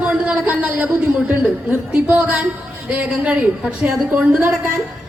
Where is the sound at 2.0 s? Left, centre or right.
Right.